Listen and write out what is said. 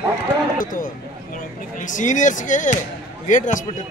నీకు సీనియర్స్కి late respect.